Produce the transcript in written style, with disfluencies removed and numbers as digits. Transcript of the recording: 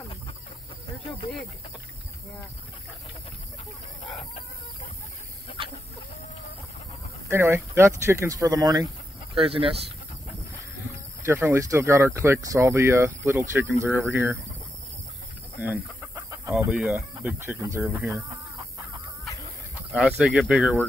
They're too big. Yeah. Anyway, that's chickens for the morning. Craziness. Definitely still got our clicks. All the little chickens are over here. And all the big chickens are over here. As they get bigger, we're